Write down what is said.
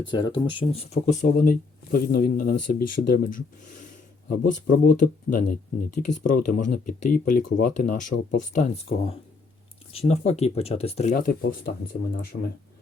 Офіцера, тому що він сфокусований, відповідно, він нанесе більше демеджу. Або спробувати, да, не тільки спробувати, можна піти і полікувати нашого повстанського. Чи навпаки почати стріляти повстанцями нашими.